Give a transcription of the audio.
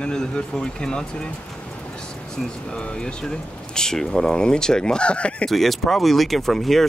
Under the hood before we came out today? Since yesterday? Shoot, hold on, let me check mine. It's probably leaking from here.